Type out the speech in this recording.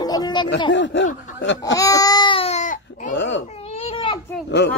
Oh.